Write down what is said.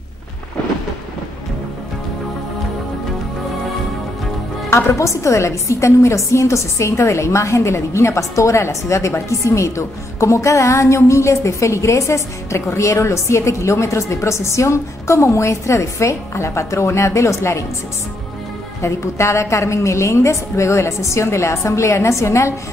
A propósito de la visita número 160 de la imagen de la Divina Pastora a la ciudad de Barquisimeto, como cada año miles de feligreses recorrieron los 7 kilómetros de procesión como muestra de fe a la patrona de los larenses. La diputada Carmen Meléndez, luego de la sesión de la Asamblea Nacional,